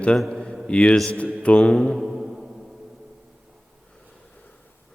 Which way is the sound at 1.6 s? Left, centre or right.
Centre.